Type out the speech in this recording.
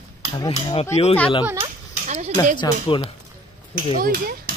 আমরা হাঁপিয়েও গেলাম। না, চাপবো না। ওই যে।